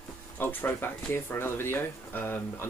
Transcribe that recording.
Ultro back here for another video. I